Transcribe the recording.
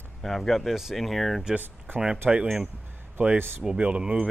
Now I've got this in here just clamped tightly in place. We'll be able to move